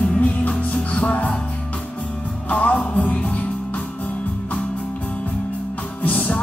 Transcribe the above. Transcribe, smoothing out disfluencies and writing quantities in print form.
Meaning to crack all week.